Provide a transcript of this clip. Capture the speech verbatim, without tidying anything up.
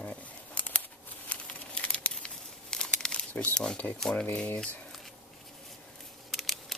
Alright. So we just want to take one of these.